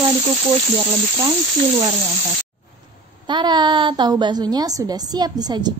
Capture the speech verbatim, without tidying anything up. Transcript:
Setelah dikukus biar lebih crunchy luarnya. Tara, tahu baksonya sudah siap disajikan.